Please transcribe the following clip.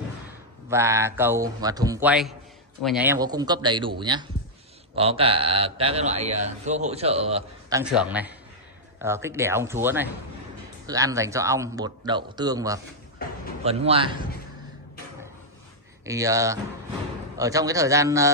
Và cầu và thùng quay. Nhưng mà nhà em có cung cấp đầy đủ nhá. Có cả các cái loại thuốc hỗ trợ tăng trưởng này, kích đẻ ong chúa này, thức ăn dành cho ong, bột đậu tương và phấn hoa. Thì ở trong cái thời gian.